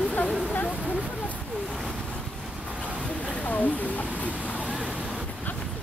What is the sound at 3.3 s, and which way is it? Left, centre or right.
Speech, left.